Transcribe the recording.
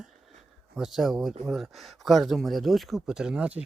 Оце от, в кожному рядочку по 13.